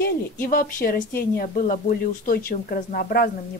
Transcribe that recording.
И вообще растение было более устойчивым к разнообразным.